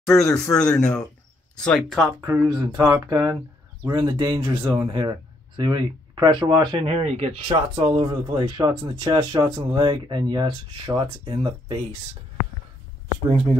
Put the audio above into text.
Further note, it's like Tom Cruise and Top Gun. We're in the danger zone here. See what you pressure wash in here, you get shots all over the place. Shots in the chest, shots in the leg, and yes, shots in the face. Which brings me to